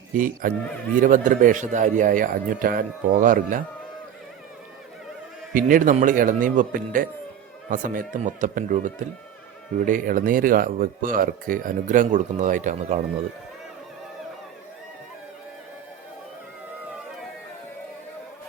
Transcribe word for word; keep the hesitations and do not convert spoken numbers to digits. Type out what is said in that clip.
ഈ വീരഭദ്രവേഷധാരിയായ അഞ്ഞൂറ്റാൻ പോകാറില്ല. പിന്നീട് നമ്മൾ ഇളനീർ വെപ്പിന്റെ ആ സമയത്ത് മുത്തപ്പൻ രൂപത്തിൽ ഇവിടെ ഇളനീർ വെപ്പുകാർക്ക് അനുഗ്രഹം കൊടുക്കുന്നതായിട്ടാണ് കാണുന്നത്.